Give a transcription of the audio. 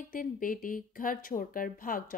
एक दिन बेटी घर छोड़कर भाग जाती।